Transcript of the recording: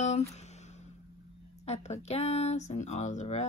I put gas and all of the rest.